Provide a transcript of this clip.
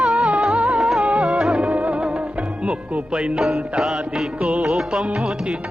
ముక్కుపైనుంటాది కోపం.